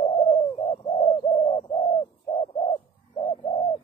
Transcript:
(no speech)